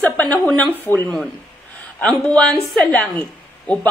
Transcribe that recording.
Sa panahon ng full moon, ang buwan sa langit upang